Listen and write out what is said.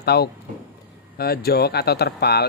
Atau jok atau terpal.